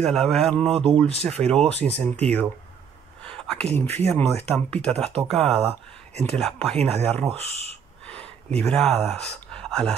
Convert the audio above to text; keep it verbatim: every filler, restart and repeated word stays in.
Al averno dulce, feroz, sin sentido. Aquel infierno de estampita trastocada entre las páginas de arroz, libradas a la.